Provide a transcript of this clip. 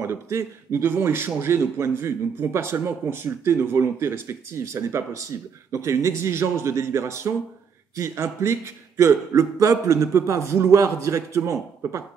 Adopter, nous devons échanger nos points de vue. Nous ne pouvons pas seulement consulter nos volontés respectives, ça n'est pas possible. Donc il y a une exigence de délibération qui implique que le peuple ne peut pas vouloir directement, ne peut pas.